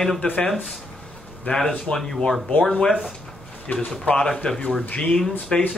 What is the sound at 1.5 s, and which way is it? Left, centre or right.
Speech, left.